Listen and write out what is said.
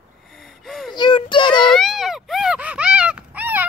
You did it!